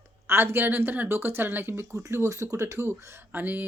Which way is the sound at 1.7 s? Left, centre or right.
Right.